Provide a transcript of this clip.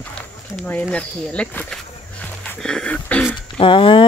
Que no hay energía eléctrica. Ah.